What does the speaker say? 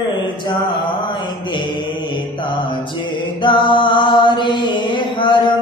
जाएंगे ताजदारे हरम।